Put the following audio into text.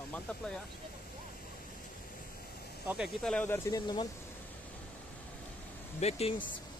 Mantap lah ya. Oke, kita lewat dari sini teman-teman. Baking.